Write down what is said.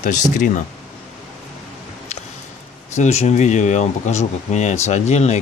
тачскрина. В следующем видео я вам покажу, как меняется отдельный.